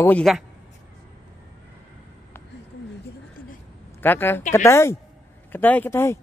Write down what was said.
Con gì ca? Cá tê. Cá tê, cá tê.